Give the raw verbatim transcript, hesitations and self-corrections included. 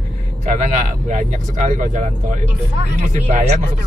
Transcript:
Karena nggak banyak sekali kalau jalan tol itu. Ini mesti bayar masuk.